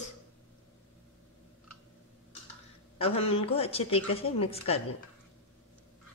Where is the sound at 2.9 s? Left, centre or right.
Centre.